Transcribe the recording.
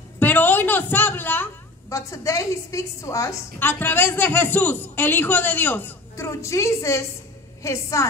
Pero hoy nos habla But today he speaks to us a través de Jesús, el Hijo de Dios. Through Jesus, his son.